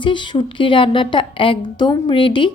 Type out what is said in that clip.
যে শুটকি রান্নাটা একদম রেডি।